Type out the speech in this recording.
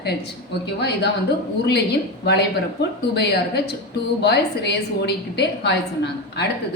H. ஓகேவா? இதான் வந்து உருளையின் வளைபரப்பு 2 pi r h. Two boys race ஓடிக்கிட்டே ஹாய் சொன்னாங்க. அடுத்தது.